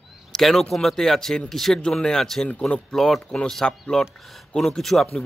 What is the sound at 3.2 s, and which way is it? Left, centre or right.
Speech, centre.